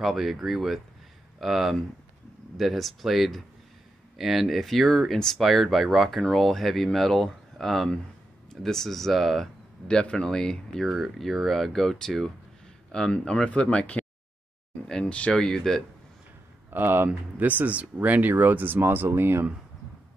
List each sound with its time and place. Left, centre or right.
0.0 s speech: centre
9.8 s speech: centre
10.9 s speech: centre; by 15.3 s left
15.3 s speech: centre
16.7 s speech: right